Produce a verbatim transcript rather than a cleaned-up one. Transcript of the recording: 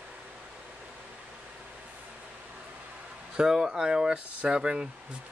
So i O S seven.